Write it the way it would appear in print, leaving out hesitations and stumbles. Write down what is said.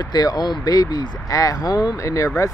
Their own babies at home in their